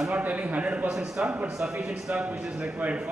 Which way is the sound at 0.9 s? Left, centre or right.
Centre.